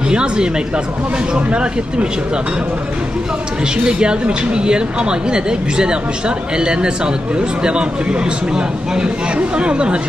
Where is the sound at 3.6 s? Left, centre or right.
Right.